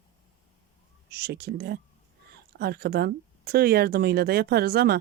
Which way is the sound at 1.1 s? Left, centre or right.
Right.